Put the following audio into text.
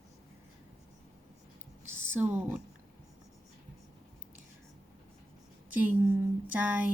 สูตร จริงใจ